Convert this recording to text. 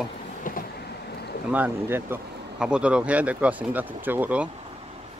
그만 이제 또 가보도록 해야 될 것 같습니다. 북쪽으로.